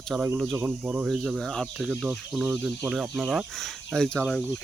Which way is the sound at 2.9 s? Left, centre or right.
Centre.